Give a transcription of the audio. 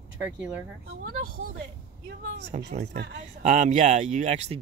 Turkey lurkers. I want to hold it. Something like that. Yeah, you actually